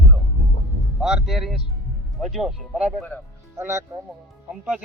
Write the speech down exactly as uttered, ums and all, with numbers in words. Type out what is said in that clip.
બાર તેર ઇંચ વધ્યો છે, બરાબર? અને કમ્પલસરી.